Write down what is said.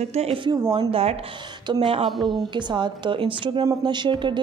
सकते हैं। If you want that तो मैं आप लोगों के साथ इंस्टाग्राम अपना शेयर कर।